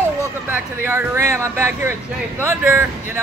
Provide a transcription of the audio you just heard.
Welcome back to the Art of Ram. I'm back here at Jay Thunder.